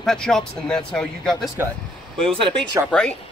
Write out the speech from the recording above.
Pet shops, and that's how you got this guy. But it was at a bait shop, right?